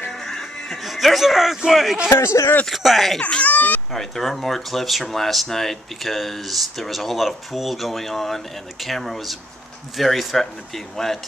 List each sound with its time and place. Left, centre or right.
0.2 s music: centre
0.8 s speech: centre
2.0 s speech: left
2.7 s speech: centre
3.2 s speech: left
3.5 s a sound: left
3.9 s speech: centre